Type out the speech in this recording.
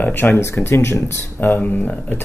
Chinese contingent.